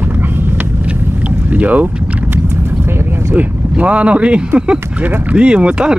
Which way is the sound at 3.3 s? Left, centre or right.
Right.